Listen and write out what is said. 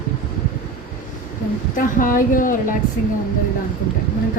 ఎంత హాయిగా రిలాక్సింగ్గా ఉందో ఇలా అనుకుంటే మనం.